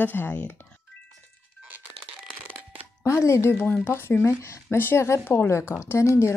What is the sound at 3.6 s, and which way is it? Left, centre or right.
Speech, left.